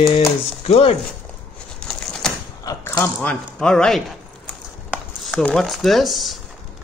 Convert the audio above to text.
Is good. Come on. All right. So what's this?